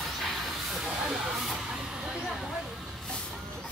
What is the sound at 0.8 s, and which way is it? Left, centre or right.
Speech, centre.